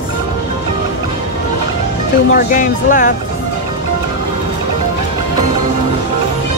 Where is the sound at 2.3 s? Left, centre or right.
Left.